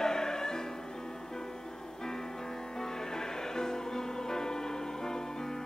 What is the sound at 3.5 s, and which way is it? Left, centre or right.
Music, centre.